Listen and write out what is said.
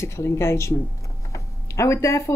Engagement. I would therefore